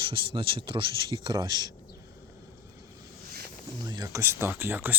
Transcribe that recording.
Щось наче трошечки краще. Ну, якось так, якось.